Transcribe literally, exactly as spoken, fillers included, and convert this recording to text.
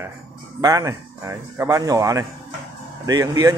Bát này, đấy, các bát nhỏ này, đây những đĩa.